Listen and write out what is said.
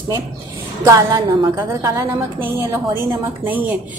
इसमें काला नमक, अगर काला नमक नहीं है, लाहौरी नमक नहीं है,